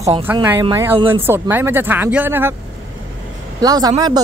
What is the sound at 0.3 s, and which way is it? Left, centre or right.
Speech, centre.